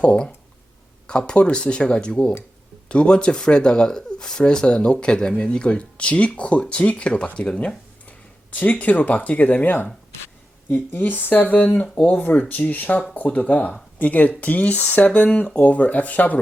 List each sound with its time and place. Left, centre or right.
0.0 s speech: left
1.3 s speech: left
8.5 s speech: left
10.9 s speech: left
15.3 s speech: left